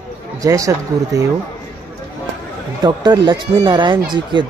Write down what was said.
जय सद्गुरुदेव। डॉक्टर लक्ष्मी नारायण जी के।